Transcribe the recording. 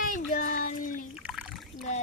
জল।